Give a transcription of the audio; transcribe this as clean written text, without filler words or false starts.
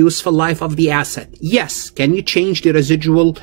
Useful life of the asset? Yes. Can you change the residual